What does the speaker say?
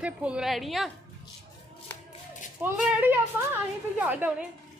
ایتھے فل ریڈی آ، فل ریڈی آپاں۔ اسیں تے جال ڈاؤنے۔